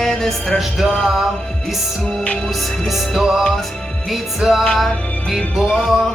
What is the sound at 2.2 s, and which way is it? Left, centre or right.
Music, left.